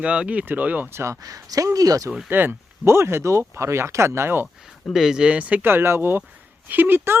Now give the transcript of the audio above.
생각이 들어요. 자, 생기가 좋을 땐 뭘 해도 바로 약해 안 나요. 근데 이제 색깔 나고 힘이 떨.